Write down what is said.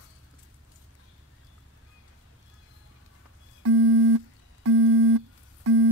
(no speech)